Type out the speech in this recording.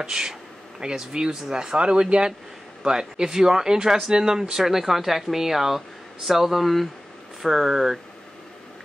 I guess, views as I thought it would get. But if you are interested in them, certainly contact me. I'll sell them for